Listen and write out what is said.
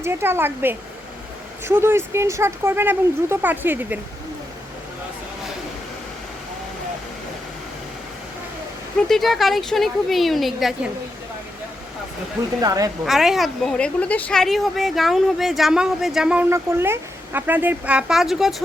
যেটা লাগবে শুধু স্ক্রিনশট করবেন এবং দ্রুত পাঠিয়ে দিবেন। প্রতিটা কালেকশনই খুবই ইউনিক দেখেন। ফুল কিন্তু 2.5 হাত বহর। 2.5 হাত বহর। এগুলোতে শাড়ি হবে, গাউন হবে, জামা হবে। জামা ওড়না করলে আপনাদের 5 গজ।